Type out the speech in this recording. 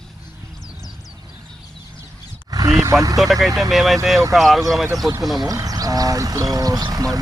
ఈ బంతి తోటకైతే మేమైతే ఒక ఆరుగురం అయితే పోతున్నాము. ఇప్పుడు మా